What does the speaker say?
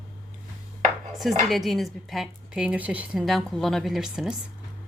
Siz dilediğiniz bir peynir çeşidinden kullanabilirsiniz.